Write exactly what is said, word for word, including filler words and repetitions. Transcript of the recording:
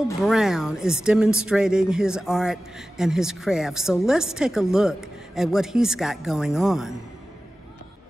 Brown is demonstrating his art and his craft. So let's take a look at what he's got going on.